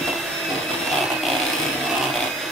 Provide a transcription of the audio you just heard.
(no speech)